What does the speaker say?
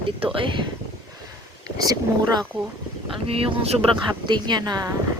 Dito eh. Sikmura ko. Alam niyo yung sobrang hapdi niya na.